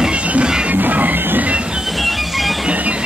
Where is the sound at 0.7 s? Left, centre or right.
Right.